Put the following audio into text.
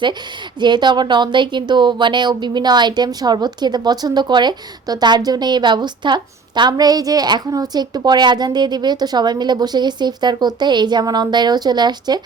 যেহেতু আমার নন্দাই কিন্তু মানে ও বিভিন্ন আইটেম শরবত খেতে পছন্দ করে, তো তার জন্য এই ব্যবস্থা। তা আমরা এই যে এখন হচ্ছে একটু পরে আজান দিয়ে দিবে, তো সবাই মিলে বসে গেছি ইফতার করতে। এই যে আমার নন্দাইরাও চলে আসছে।